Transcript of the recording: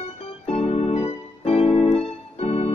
(no speech)